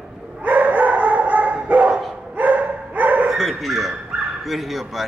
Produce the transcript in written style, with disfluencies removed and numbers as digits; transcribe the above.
Good heel. Good heel, buddy.